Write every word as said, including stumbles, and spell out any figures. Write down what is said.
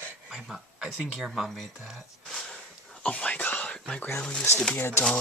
My mom, I think your mom made that. Oh my god, my grandma used to be a doll.